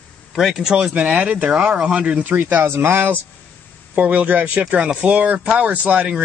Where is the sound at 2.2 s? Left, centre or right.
Right.